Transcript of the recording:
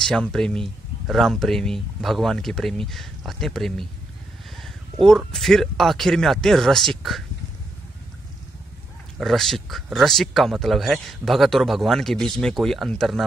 श्याम प्रेमी, राम प्रेमी, भगवान के प्रेमी आते हैं प्रेमी। और फिर आखिर में आते हैं रसिक। रसिक, रसिक का मतलब है भगत और भगवान के बीच में कोई अंतर ना।